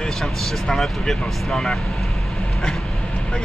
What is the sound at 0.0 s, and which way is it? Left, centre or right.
Speech, centre.